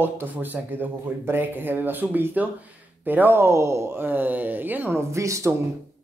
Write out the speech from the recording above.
Forse anche dopo quel break che aveva subito, però io non ho visto un